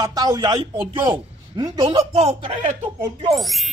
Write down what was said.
Matado de ahí, por Dios. Yo no puedo creer esto, por Dios.